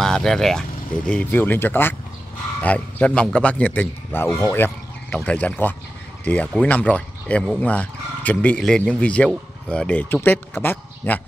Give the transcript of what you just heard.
Rẻ rẻ để review lên cho các bác. Đấy, rất mong các bác nhiệt tình và ủng hộ em trong thời gian qua. Thì cuối năm rồi em cũng chuẩn bị lên những video để chúc Tết các bác nha.